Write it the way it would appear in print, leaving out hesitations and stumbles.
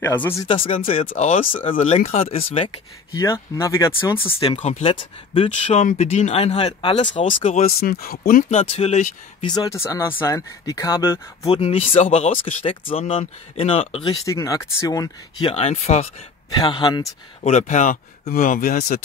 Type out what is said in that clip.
Ja, so sieht das Ganze jetzt aus. Also Lenkrad ist weg. Hier Navigationssystem komplett, Bildschirm, Bedieneinheit, alles rausgerissen. Und natürlich, wie sollte es anders sein, die Kabel wurden nicht sauber rausgesteckt, sondern in einer richtigen Aktion hier einfach per Hand oder per, wie heißt das,